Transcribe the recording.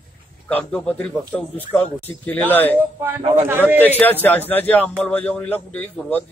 कागदोपत्री फक्त दुष्काळ घोषित केलेला आहे. प्रत्यक्षात शासनाच्या अंमलबजावणीला कुठेही सुरुवात.